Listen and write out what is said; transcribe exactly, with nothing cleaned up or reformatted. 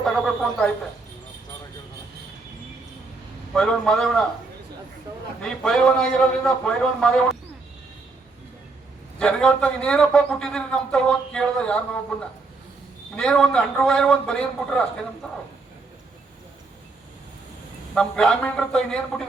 ತಗೋಬೇಕು ಅಂತ ಐತೆ. ಪೈಲ್ವಾನ್ ಮಾದೇವಣ್ಣ, ನೀ ಪೈಲ್ವಾನ್ ಆಗಿರೋದ್ರಿಂದ ಪೈಲ್ವಾನ್ ಮಾದೇವಣ್ಣ ಜನಗಳ ತಾಗ ಇನ್ನೇನಪ್ಪ ಬಿಟ್ಟಿದ್ದೀರಿ ನಮ್ ತಾವ ಅಂತ ಕೇಳ್ದ ಯಾರನ್ನೋ ಒಬ್ಬನ್ನ. ಇನ್ನೇನು ಒಂದು ಅಂಡರ್ವೈರ್ ಒಂದು ಬನಿಯನ್ ಬಿಟ್ರೆ ಅಷ್ಟೇ ನಮ್ ತಾವ. ನಮ್ ಗ್ರಾಮೀಣರ ತಾವ ಇನ್ನೇನ್ ಬಿಟ್ಟಿದ್ದೀರಿ?